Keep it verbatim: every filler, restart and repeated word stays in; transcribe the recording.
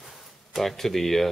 Back to the uh,